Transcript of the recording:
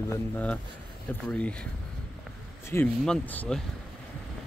Than every few months though.